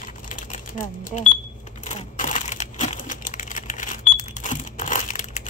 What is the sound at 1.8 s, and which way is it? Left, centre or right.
Crushing, left.